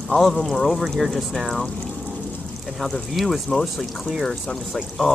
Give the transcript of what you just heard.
All of them were over here just now, and how the view is mostly clear, so I'm just like, oh,